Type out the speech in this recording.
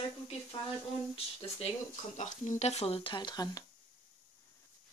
Sehr gut gefallen und deswegen kommt auch nun der vierte Teil dran.